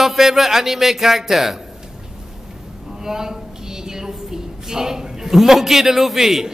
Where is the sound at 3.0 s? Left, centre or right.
Centre.